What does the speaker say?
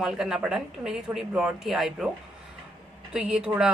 करना पड़ा, तो मेरी थोड़ी ब्रॉड थी आईब्रो, तो ये थोड़ा।